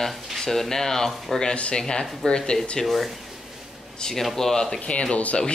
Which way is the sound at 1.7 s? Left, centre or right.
Left.